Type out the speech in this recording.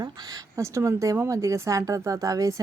First month ఏమో మంచిగా Santa తాత.